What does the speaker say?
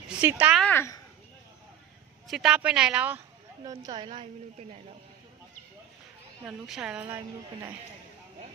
สิตา สิตาไปไหนแล้วโดนจ่อยไล่ไม่รู้ไปไหนแล้ว โดนลูกชายแล้วไล่ไม่รู้ไปไหน